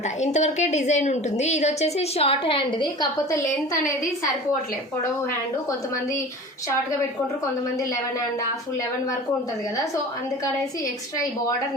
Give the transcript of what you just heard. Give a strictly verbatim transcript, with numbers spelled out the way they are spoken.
ఇంతవరకే డిజైన్ ఉంటుంది. ఇది వచ్చేసి షార్ట్ హ్యాండ్ది, కాకపోతే లెంత్ అనేది సరిపోవట్లే పొడవు హ్యాండ్. కొంతమంది షార్ట్గా పెట్టుకుంటారు, కొంతమంది eleven and half eleven వరకు ఉంటుంది కదా. సో అందుకనేసి ఎక్స్ట్రా ఈ బార్డర్.